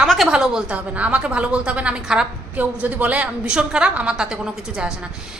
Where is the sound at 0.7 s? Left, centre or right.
Right.